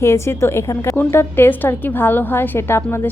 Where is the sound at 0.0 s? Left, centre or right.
Left.